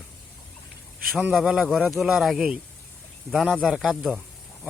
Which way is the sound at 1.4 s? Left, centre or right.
Centre.